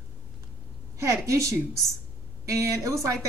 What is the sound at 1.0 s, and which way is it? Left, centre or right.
A woman's voice, right.